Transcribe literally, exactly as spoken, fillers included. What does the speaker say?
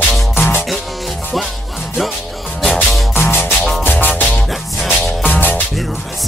Escuadrones. Raza, pero raza.